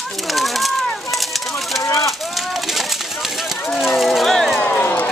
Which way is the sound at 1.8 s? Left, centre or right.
Left.